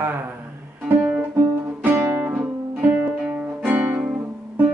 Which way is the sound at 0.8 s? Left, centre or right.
Centre.